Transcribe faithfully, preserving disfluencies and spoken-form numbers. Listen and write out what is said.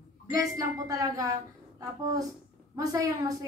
Blessed lang po talaga. Tapos, masayang masaya.